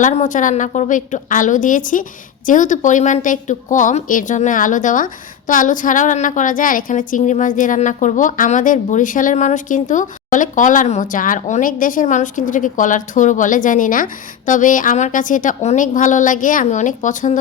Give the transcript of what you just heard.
কলার মোচা রান্না করব। একটু আলু দিয়েছি, যেহেতু পরিমাণটা একটু কম এর জন্য আলু দেওয়া, তো আলু ছাড়াও রান্না করা যায়। আর এখানে চিংড়ি মাছ দিয়ে রান্না করব। আমাদের বরিশালের মানুষ কিন্তু বলে কলার মোচা, আর অনেক দেশের মানুষ কিন্তু এটাকে কলার থোর বলে, জানি না। তবে আমার কাছে এটা অনেক ভালো লাগে, আমি অনেক পছন্দ।